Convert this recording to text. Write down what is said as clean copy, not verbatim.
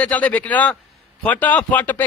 چلدے وک جانا فٹافٹ۔